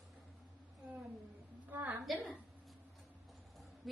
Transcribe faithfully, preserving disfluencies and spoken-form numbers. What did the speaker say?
Hmm, tamam. Değil mi?